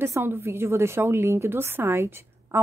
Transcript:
descrição do vídeo vou deixar o link do site.